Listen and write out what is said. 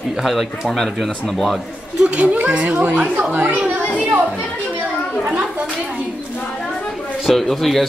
How you like the format of doing this in the blog? Dude, can you guys help? Okay, what do you like? So it looks like you guys